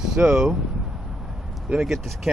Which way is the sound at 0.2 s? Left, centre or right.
Right.